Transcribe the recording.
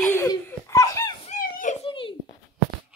Seriously?